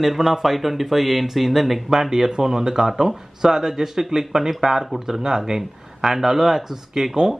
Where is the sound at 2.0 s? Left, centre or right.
Centre.